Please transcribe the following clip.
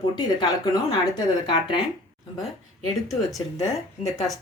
போட்டு இதை கலக்கணும். நான் அடுத்ததை அதை காட்டுறேன். நம்ம எடுத்து வச்சுருந்த இந்த